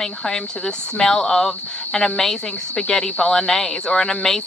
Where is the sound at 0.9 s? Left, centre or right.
Centre.